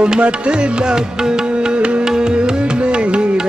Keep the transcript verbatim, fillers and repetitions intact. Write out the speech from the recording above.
मतलब नहीं।